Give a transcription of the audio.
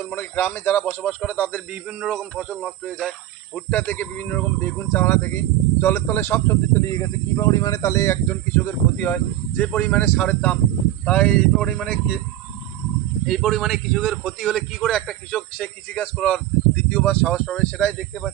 মানে গ্রামে যারা বসবাস করে তাদের বিভিন্ন রকম ফসল নষ্ট হয়ে যায়। ভুট্টা থেকে বিভিন্ন রকম বেগুন চারা থেকে জলের তলায় সব সবজি তলিয়ে গেছে। কী পরিমাণে তাহলে একজন কৃষকের ক্ষতি হয়, যে পরিমাণে সারের দাম, তাই এই পরিমাণে কৃষকের ক্ষতি হলে কী করে একটা কৃষক সে কৃষিকাজ করার দ্বিতীয়বার সাহস পাবে, সেটাই দেখতে পাচ্ছি।